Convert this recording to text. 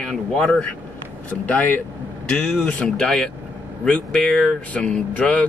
Water, some Diet Dew, some Diet root beer, some drugs.